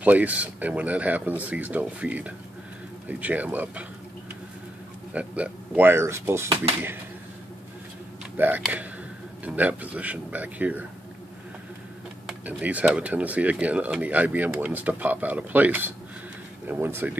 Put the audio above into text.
Place, and when that happens, these don't feed. They jam up. That wire is supposed to be back in that position back here. And these have a tendency, again, on the IBM ones to pop out of place. And once they